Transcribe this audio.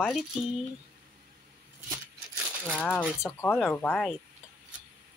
Quality. Wow, it's a color white.